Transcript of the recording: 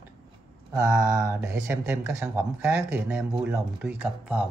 Để xem thêm các sản phẩm khác thì anh em vui lòng truy cập vào.